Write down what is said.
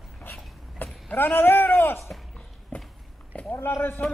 Granaderos, por la resolución.